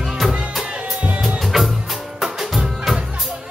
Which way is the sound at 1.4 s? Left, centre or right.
Centre.